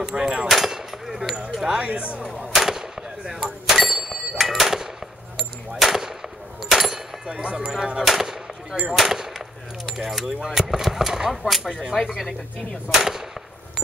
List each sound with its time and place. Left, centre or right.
0.0 s keys jangling: centre
0.5 s a sound: centre
1.7 s speech: right
2.3 s a sound: centre
5.8 s gunshot: centre
6.7 s a sound: centre
7.2 s speech: right
8.0 s gunshot: centre
8.9 s speech: centre
12.0 s gunshot: centre
12.9 s speech: centre